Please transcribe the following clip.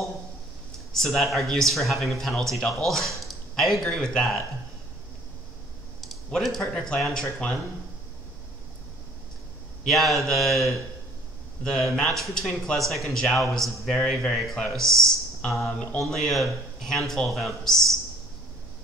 So that argues for having a penalty double. I agree with that. What did partner play on trick one? Yeah, the match between Kolesnik and Zhao was very, very close. Only a handful of imps.